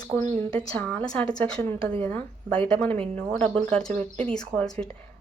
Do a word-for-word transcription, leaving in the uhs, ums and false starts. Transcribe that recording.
చేసుకొని తింటే చాలా సాటిస్ఫాక్షన్ ఉంటుంది కదా. బయట మనం ఎన్నో డబ్బులు ఖర్చు పెట్టి తీసుకోవాలి స్వీట్.